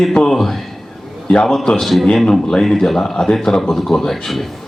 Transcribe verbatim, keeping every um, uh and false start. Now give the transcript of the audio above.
ಯಾವತ್ತೂ ಅಷ್ಟೇ, ಏನು ಲೈನ್ ಇದೆಯಲ್ಲ, ಅದೇ ಥರ ಬದುಕೋದು ಆ್ಯಕ್ಚುಲಿ.